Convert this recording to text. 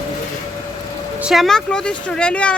Shyama cloth store, railway.